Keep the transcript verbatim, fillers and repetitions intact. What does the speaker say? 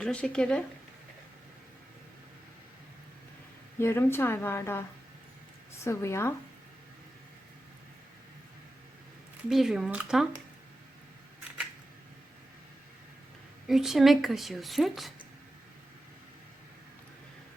Pudra şekeri, yarım çay bardağı sıvı yağ, bir yumurta, üç yemek kaşığı süt.